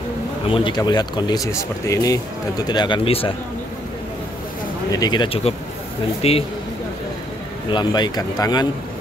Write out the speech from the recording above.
Namun jika melihat kondisi seperti ini tentu tidak akan bisa. Jadi kita cukup nanti melambaikan tangan.